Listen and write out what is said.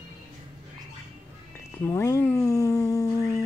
Good morning.